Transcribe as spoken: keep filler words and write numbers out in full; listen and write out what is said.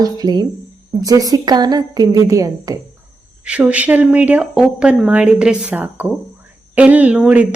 Flame ಜೆಸಿಕಾನ ತಿಂದಿದೆಯಂತೆ. Social media open ಮಾಡಿದರೆ ಸಾಕು, ಎಲ್ಲಿ ನೋಡಿದ್ರು.